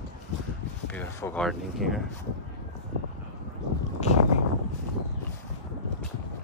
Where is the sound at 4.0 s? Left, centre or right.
Centre.